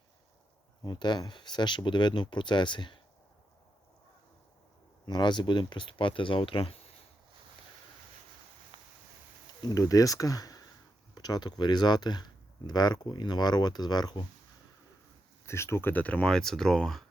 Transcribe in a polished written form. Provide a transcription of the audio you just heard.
Ну, те все ще буде видно в процесі. Наразі будемо приступати завтра до диска. Початок вирізати дверку і наварувати зверху ці штуки, де тримаються дрова.